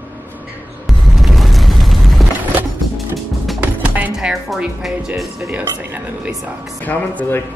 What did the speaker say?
My entire For You page is videos saying that the movie sucks. Comments are like,